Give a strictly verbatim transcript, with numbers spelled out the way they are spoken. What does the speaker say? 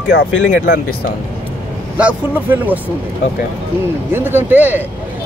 ఆ ఫీలింగ్ ఎట్లా అనిపిస్తుంది? నాకు ఫుల్ ఫీలింగ్ వస్తుంది. ఓకే. ఎందుకంటే.